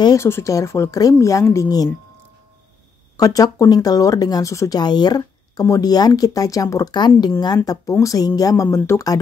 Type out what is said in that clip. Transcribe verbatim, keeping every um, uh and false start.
Susu cair full cream yang dingin. Kocok kuning telur dengan susu cair, kemudian kita campurkan dengan tepung sehingga membentuk adonan.